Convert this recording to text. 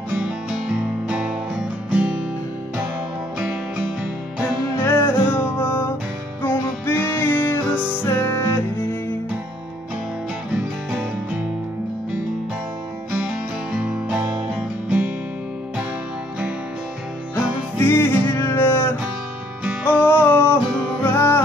And never gonna be the same. I can feel it all around.